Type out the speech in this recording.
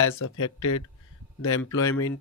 Has affected the employment.